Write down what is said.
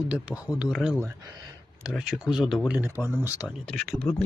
Буде, походу, реле. До речі, кузов в доволі непоганому стані. Трішки брудний.